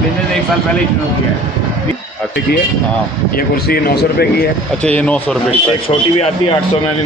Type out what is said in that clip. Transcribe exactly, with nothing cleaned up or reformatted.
Business एक साल पहले ही शुरू किया है। अच्छा की है। हाँ। ये कुर्सी नौ सौ रुपये की है। अच्छा, ये नौ सौ रुपये। एक छोटी भी आती है आठ सौ में भी।